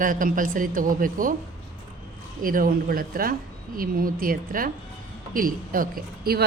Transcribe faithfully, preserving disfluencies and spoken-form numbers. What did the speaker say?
Compulsory ತೊಗೋಬೇಕು. ಈ ರೌಂಡ್ಗಳ ಹತ್ರ, ಈ ಮೂತಿ ಹತ್ರ, ಇಲ್ಲಿ. ಓಕೆ, ಇವಾಗ.